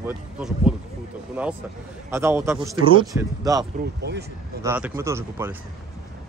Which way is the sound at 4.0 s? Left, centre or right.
Right.